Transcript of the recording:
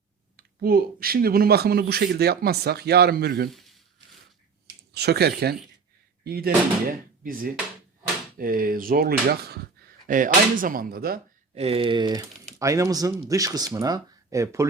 Şimdi bunun bakımını bu şekilde yapmazsak yarın bir gün sökerken iyiden iyiye bizi zorlayacak. Aynı zamanda da aynamızın dış kısmına.